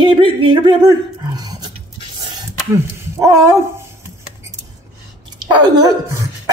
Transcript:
Peanut pepper. Oh, good.